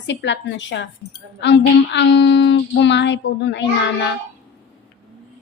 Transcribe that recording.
Kasi flat na siya. Ang bumahay po doon ay nana.